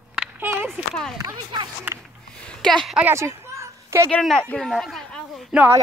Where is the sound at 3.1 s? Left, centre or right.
Right.